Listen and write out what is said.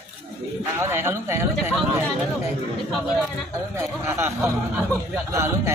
เอาไหนเอาลูกไหนเอาลูกไหนเอาลูกไหน เอาลูกไหน เอาลูกไหนเอาลูกไหน